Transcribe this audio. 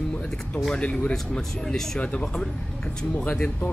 هذيك الطواله اللي وريتكم اللي شفتوها دابا قبل، كنتمو غاديين طول.